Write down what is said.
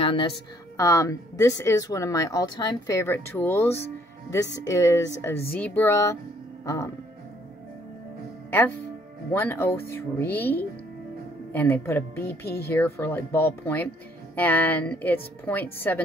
On this. This is one of my all-time favorite tools. This is a Zebra F103, and they put a BP here for like ballpoint, and it's 0.7.